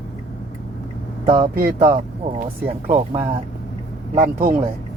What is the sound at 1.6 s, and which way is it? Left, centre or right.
Speech, right.